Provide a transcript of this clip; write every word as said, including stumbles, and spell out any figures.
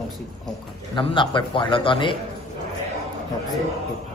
หกสิบหกครับ น้ำหนักปล่อยๆเราตอนนี้ หกสิบเอ็ด